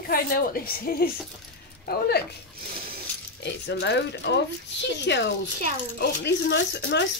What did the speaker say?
I know what this is. Oh look, it's a load of seashells. Shells. Oh, these are nice, nice.